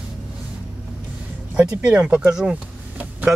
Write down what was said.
А теперь я вам покажу, как